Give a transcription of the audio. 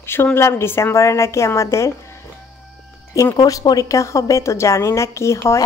শুনলাম ডিসেম্বরে নাকি আমাদের ইনকোর্স পরীক্ষা হবে, তো জানি না কি হয়।